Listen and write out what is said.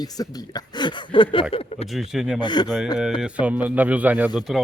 Ich zabija. Tak, oczywiście nie ma tutaj, są nawiązania do